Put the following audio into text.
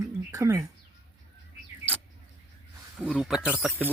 ખમે. પૂરું પચડ પચડ.